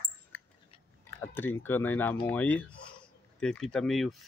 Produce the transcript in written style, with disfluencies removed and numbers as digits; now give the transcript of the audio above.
Tá trincando aí na mão aí. O tempinho tá meio